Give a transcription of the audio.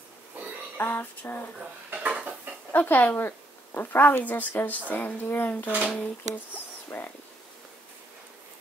I have to. Okay, we're probably just gonna stand here until he gets ready.